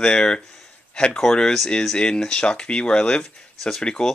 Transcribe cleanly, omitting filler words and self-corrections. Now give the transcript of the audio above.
Their headquarters is in Shakopee, where I live, so it's pretty cool.